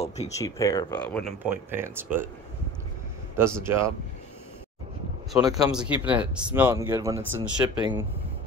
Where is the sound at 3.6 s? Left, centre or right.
Centre.